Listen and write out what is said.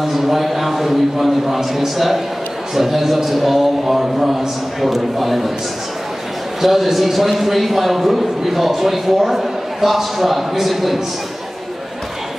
Right after we run the bronze quick step. So heads up to all our bronze quarterfinalists. Judges, E23, final group, recall 24, Foxtrot, music please.